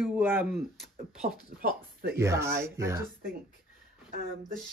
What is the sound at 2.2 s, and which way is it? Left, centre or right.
Speech, centre.